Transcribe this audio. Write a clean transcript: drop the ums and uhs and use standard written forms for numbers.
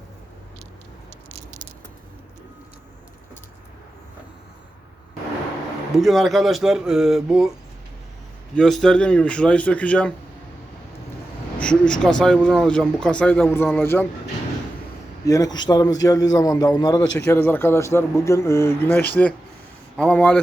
Bugün arkadaşlar bu gösterdiğim gibi şurayı sökeceğim. Şu 3 kasayı buradan alacağım. Bu kasayı da buradan alacağım. Yeni kuşlarımız geldiği zaman da onlara da çekeriz arkadaşlar. Bugün güneşli ama maalesef.